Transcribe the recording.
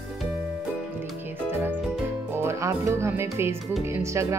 देखिए इस तरह से। और आप लोग हमें फेसबुक, इंस्टाग्राम।